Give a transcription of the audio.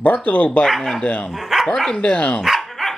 Bark the little black man down. Bark him down.